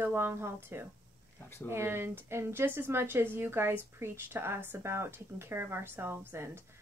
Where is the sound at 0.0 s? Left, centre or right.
Right.